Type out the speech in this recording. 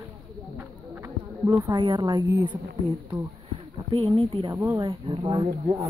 Blue fire lagi seperti itu. Tapi ini tidak boleh karena.